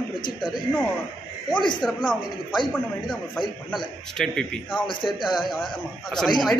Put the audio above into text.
வச்சுக்கிட்டாரு. இன்னும் போலீஸ் தரப்பில் அவங்க இன்றைக்கி ஃபைல் பண்ண வேண்டியது அவங்க ஃபைல் பண்ணலை. ஸ்டேட் பிபி அவங்க ஸ்டேட், ஆமாம், அந்த.